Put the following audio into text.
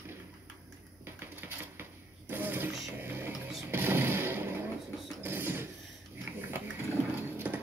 Water sharing. So everybody else is.